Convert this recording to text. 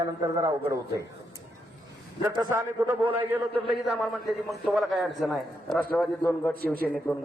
नंतर जरा अवघड होतंय. जर तसं आम्ही कुठं बोलायला गेलो तर लगेच आम्हाला म्हणते की मग तुम्हाला काय अडचण आहे, राष्ट्रवादी दोन गट, शिवसेनेत दोन.